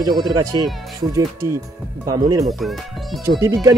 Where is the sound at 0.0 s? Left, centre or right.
Centre.